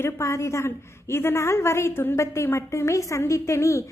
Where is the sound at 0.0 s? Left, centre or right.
Left.